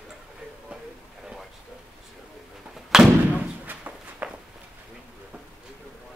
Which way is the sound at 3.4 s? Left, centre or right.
Right.